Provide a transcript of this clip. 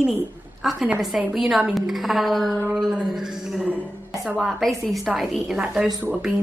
I can never say, but you know what I mean. So I basically started eating like those sort of beans.